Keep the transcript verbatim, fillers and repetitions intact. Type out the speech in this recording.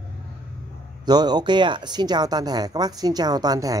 Rồi ok ạ, xin chào toàn thể các bác, xin chào toàn thể.